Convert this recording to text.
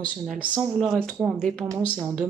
émotionnel, sans vouloir être trop en dépendance et en demande.